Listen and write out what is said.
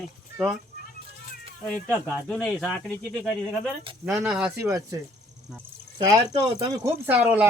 તો એક તો ગાધું નહીં, સાકરી ચીટી કરી છે ખબર? ના ના, હાસી વાત છે. સાર તો તમે ખૂબ સારો.